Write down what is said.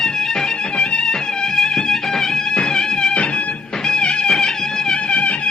(no speech)